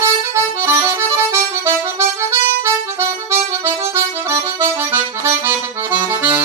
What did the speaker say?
(no speech)